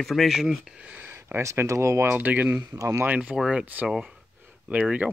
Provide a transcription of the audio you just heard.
Information. I spent a little while digging online for it, so there you go.